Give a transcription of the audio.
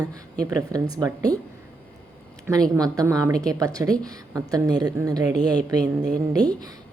మీ preference బట్టి. మనకి మొత్తం మామిడికాయ పచ్చడి మొత్తం రెడీ అయిపోయింది అండి.